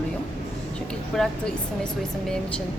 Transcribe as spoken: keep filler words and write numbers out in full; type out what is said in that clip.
Çünkü bıraktığı isim ve soyisim benim için.